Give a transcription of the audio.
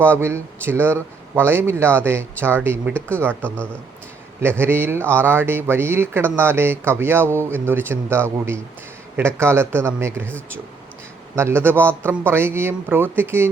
ിൽ ചിലർ വളയമില്ലാതെ ചാടി മിടുക്ക് കാട്ടുന്നത്. ലഹരിയിൽ ആറാടി വഴിയിൽ കിടന്നാലേ കവിയാവൂ എന്നൊരു ചിന്ത കൂടി ഇടക്കാലത്ത് നമ്മെ ഗ്രസിച്ചു. നല്ലത് മാത്രം പറയുകയും പ്രവർത്തിക്കുകയും.